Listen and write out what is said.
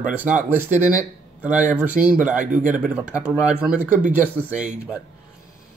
But it's not listed in it that I ever seen, but I do get a bit of a pepper vibe from it. It could be just the sage, but.